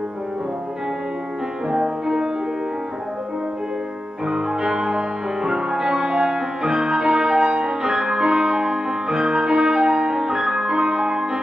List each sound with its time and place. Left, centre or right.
1.7 s music: right
4.3 s music: right
7.8 s music: right